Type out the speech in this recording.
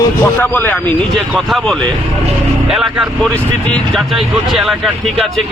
কথা বলে, আমি নিজে কথা বলে এলাকার পরিস্থিতি যাচাই করছি, এলাকা ঠিক আছে।